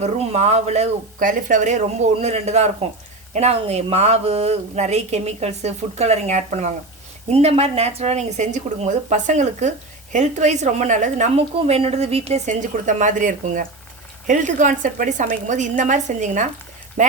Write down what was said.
வெறும் மாவில் காலிஃப்ளவரே ரொம்ப 1-2 தான் இருக்கும். ஏன்னா அவங்க மாவு நிறைய chemicals, food colouring add பண்ணுவாங்க. இந்த மாதிரி நேச்சுரலாக நீங்கள் செஞ்சு கொடுக்கும்போது பசங்களுக்கு ஹெல்த் வைஸ் ரொம்ப நல்லது. நமக்கும் வேணுன்றது வீட்டிலே செஞ்சு கொடுத்த மாதிரி இருக்குங்க. ஹெல்த் கான்செப்ட் படி சமைக்கும் போது இந்த மாதிரி செஞ்சிங்கன்னா.